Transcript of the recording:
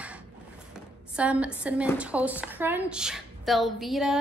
Some Cinnamon Toast Crunch, Velveeta.